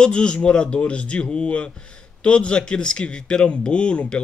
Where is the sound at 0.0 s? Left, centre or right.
Centre.